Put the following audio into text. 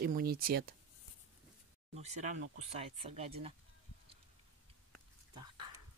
иммунитет. Но все равно кусается гадина. Так.